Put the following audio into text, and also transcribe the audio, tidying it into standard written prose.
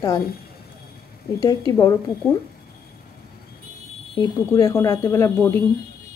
তাল। এটা একটি বড় পুকুর। এই পুকুরে এখন রাতেরবেলা বোর্ডিং।